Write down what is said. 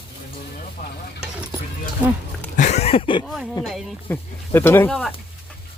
โอ้ยข้างในนี่ ไอ้ตัวนึง ก็ว่า